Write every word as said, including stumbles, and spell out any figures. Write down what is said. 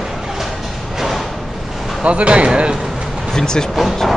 Estás a ganhar. vinte e seis pontos.